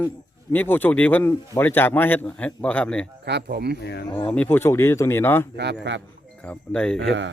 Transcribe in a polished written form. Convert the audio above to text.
มีผู้โชคดีเพิ่นบริจาคมาเฮ็ดให้บ่ครับนี่ ครับผม อ๋อมีผู้โชคดีอยู่ตรงนี้เนาะ ครับครับ ครับได้เฮ็ด